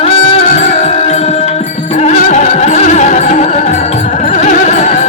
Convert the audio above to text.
(no speech)